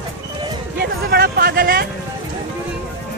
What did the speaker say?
ये सबसे बड़ा पागल है।